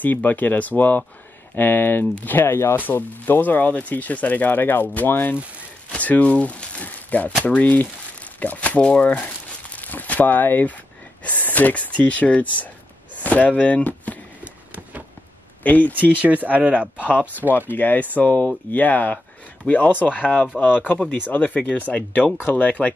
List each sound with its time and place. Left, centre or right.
0.0 s speech: left
2.8 s speech: left
15.6 s speech: left
16.4 s speech: right
17.1 s speech: left